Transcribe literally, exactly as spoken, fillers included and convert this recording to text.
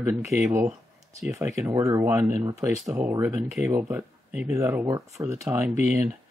Ribbon cable. See if I can order one and replace the whole ribbon cable, but maybe that'll work for the time being.